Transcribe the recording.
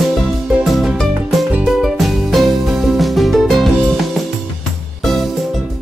(no speech)